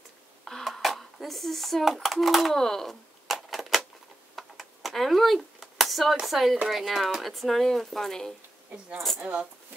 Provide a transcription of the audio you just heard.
This is so cool. I'm like so excited right now. It's not even funny. It's not. Well,